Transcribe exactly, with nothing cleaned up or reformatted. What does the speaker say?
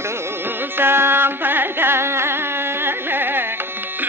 சாமகான.